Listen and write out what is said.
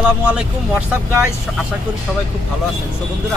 আসসালামু আলাইকুম, WhatsApp guys, আশা করি সবাই খুব ভালো আছেন। সো বন্ধুরা,